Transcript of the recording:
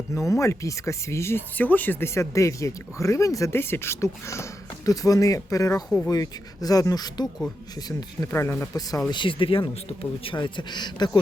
Одному альпійська свіжість, всього 69 гривень за 10 штук. Тут вони перераховують за одну штуку, щось вони тут неправильно написали, 6,90 виходить. Також.